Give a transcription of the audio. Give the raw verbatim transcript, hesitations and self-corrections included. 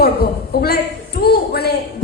করবো, ওগুলো একটু মানে।